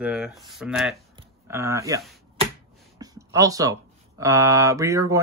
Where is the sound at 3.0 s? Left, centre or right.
Centre.